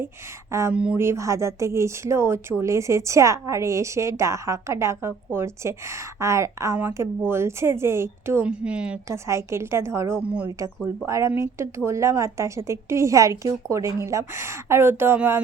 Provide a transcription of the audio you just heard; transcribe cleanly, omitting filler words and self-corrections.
মুড়ি ভাজাতে গিয়েছিলো, ও চলে এসেছে আর এসে হাঁকা ডাকা করছে আর আমাকে বলছে যে একটু সাইকেলটা ধরো, মুড়িটা খুলবো। আর আমি একটু ধরলাম আর তার সাথে একটু ইয়ার্কিও করে নিলাম। আর ও তো আমার।